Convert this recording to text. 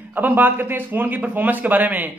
अब हम बात करते हैं इस फोन की परफॉर्मेंस के बारे में।